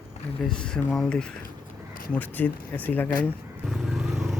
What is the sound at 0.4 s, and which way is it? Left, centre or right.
Speech, centre.